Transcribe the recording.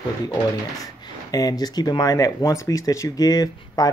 with the audience. And just keep in mind that one speech that you give, by